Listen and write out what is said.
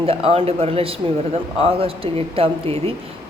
இந்த ஆண்டு வரலட்சுமி விரதம் ஆகஸ்ட் 8ஆம் தேதி.